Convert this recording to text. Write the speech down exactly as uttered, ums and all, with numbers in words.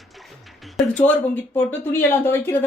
சோறு பொங்கி போட்டு துணியெல்லாம் துவைக்கிறது.